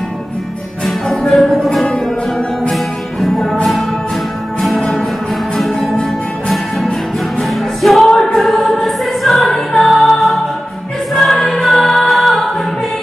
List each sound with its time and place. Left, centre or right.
0.8 s music: centre
4.6 s music: centre
8.1 s choir: centre
8.4 s music: centre